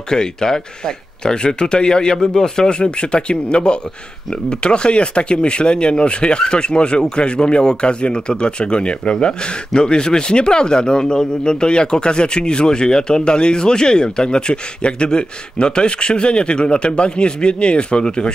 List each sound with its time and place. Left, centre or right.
0.1 s speech: left